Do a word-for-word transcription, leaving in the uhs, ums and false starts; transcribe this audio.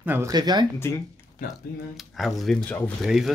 Nou, wat geef jij? Een tien. Nou, prima. Hij Wim is overdreven.